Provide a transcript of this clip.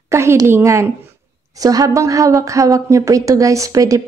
kahilingan. So habang hawak-hawak nyo po ito guys, pwede